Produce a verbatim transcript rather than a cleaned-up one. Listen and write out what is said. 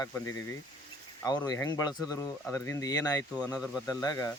ಬಂದಿದ್ದೀವಿ. ಅವರು ಹೆಂಗೆ ಬಳಸಿದ್ರು, ಅದರಿಂದ ಏನಾಯಿತು ಅನ್ನೋದ್ರ ಬದಲ್ದಾಗ.